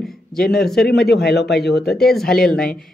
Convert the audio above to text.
जे नर्सरीमध्ये व्हायला पाहिजे होतं ते झालेलं नाही.